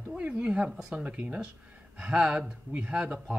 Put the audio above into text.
We have أصلا ما كايناش. Had، we had a.